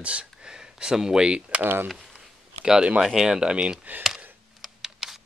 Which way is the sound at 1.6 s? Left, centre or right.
Right.